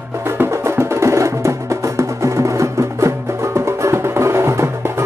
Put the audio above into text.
(no speech)